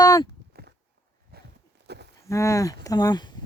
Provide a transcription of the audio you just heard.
Ha, tamam.